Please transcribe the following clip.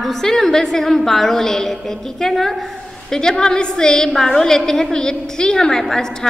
दूसरे नंबर से हम बारो ले लेते हैं, ठीक है ना। तो जब हम इससे बारो लेते हैं तो ये 3 हमारे पास।